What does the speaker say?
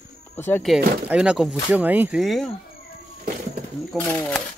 O sea que hay una confusión ahí. Sí. Como.